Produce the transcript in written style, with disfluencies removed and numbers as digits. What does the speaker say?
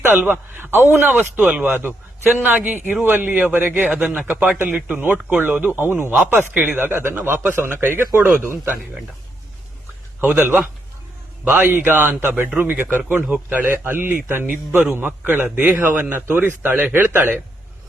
ಅಲ್ವಾ, ಅವನ ವಸ್ತು ಅಲ್ವಾ ಅದು. ಚೆನ್ನಾಗಿ ಇರುವಲ್ಲಿಯವರೆಗೆ ಅದನ್ನ ಕಪಾಟಲ್ಲಿಟ್ಟು ನೋಡ್ಕೊಳ್ಳೋದು, ಅವನು ವಾಪಸ್ ಕೇಳಿದಾಗ ಅದನ್ನ ವಾಪಸ್ ಅವನ ಕೈಗೆ ಕೊಡೋದು ಅಂತಾನೆ ಗಂಡ. ಹೌದಲ್ವಾ? ಬಾ ಈಗ ಅಂತ ಬೆಡ್ರೂಮಿಗೆ ಕರ್ಕೊಂಡು ಹೋಗ್ತಾಳೆ. ಅಲ್ಲಿ ತನ್ನಿಬ್ಬರು ಮಕ್ಕಳ ದೇಹವನ್ನ ತೋರಿಸ್ತಾಳೆ, ಹೇಳ್ತಾಳೆ.